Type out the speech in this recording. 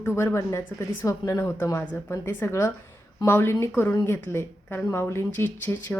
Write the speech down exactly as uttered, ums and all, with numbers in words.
YouTuber बनण्याचं कधी स्वप्न नव्हतं माझं, पण ते सगळं माऊलींनी करून घेतले, कारण माऊलींची इच्छेशिवाय.